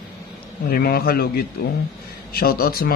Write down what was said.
Ay mga kalugit oh. Shout out sa mga